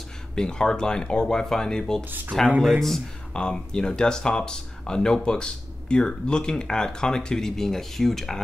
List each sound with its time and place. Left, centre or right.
0.4 s speech: centre
3.3 s speech: centre